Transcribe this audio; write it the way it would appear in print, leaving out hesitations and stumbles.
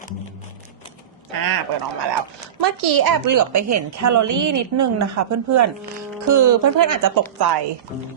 เปิดออกมาแล้ว เมื่อกี้แอบเหลือบไปเห็นแคลอรี่นิดนึงนะคะเพื่อนๆ คือเพื่อนๆอาจจะตกใจ